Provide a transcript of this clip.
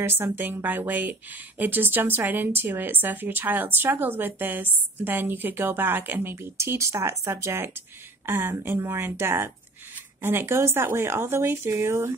Something by weight. It just jumps right into it. So if your child struggles with this, then you could go back and maybe teach that subject in more in depth. And it goes that way all the way through.